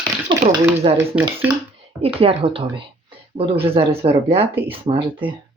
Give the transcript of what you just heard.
Попробую зараз на сіль, і кляр готовий. Буду вже зараз виробляти і смажити.